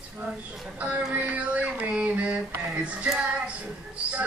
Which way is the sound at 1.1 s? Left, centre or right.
Right.